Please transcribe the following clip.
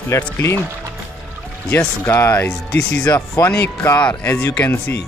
Let's clean. Yes guys, this is a funny car as you can see.